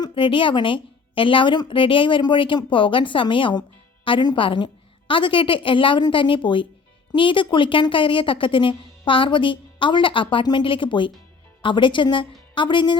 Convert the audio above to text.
റെഡിയാവണേ, എല്ലാവരും റെഡിയായി വരുമ്പോഴേക്കും പോകാൻ സമയമാവും, അരുൺ പറഞ്ഞു. അത് കേട്ട് എല്ലാവരും തന്നെ പോയി. നീതു കുളിക്കാൻ കയറിയ തക്കത്തിന് പാർവതി അവളുടെ അപ്പാർട്ട്മെൻറ്റിലേക്ക് പോയി. അവിടെ ചെന്ന് അവിടെ നിന്ന്